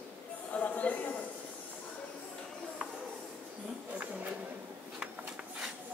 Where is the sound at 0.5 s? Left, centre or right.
Left.